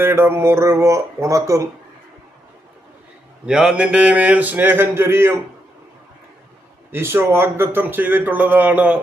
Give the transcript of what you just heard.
മുറിവ് ഉണക്കും. ഞാൻ നിന്റെ മേൽ സ്നേഹം ചൊരിയും. ഈശോ വാഗ്ദത്തം ചെയ്തിട്ടുള്ളതാണ്.